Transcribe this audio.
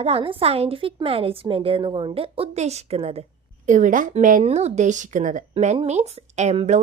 അതാണ് scientific management എന്നുകൊണ്ട് ഉദ്ദേശിക്കുന്നത്. ഇവിടെ മെന്ന് ഉദ്ദേശിക്കുന്നത്, മെൻ മീൻസ്.